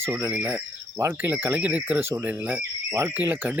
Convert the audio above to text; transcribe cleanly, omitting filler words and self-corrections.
சூழ்நிலையில், வாழ்க்கையில் கலங்கி நிற்கிற சூழ்நிலையில், வாழ்க்கையில் கண்ணீர்.